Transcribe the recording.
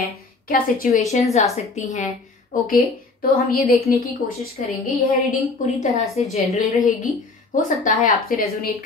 क्या सिचुएशंस आ सकती हैं। ओके, तो हम ये देखने की कोशिश करेंगे। यह रीडिंग पूरी तरह से जनरल रहेगी, हो सकता है आपसे रेजोनेट।